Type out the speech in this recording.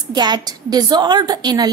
Get dissolved in a